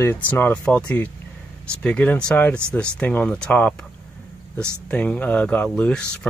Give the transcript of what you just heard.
It's not a faulty spigot inside, it's this thing on the top. This thing got loose.